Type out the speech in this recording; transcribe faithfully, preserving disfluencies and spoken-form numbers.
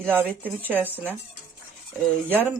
İlave ettim içerisine. Ee, yarım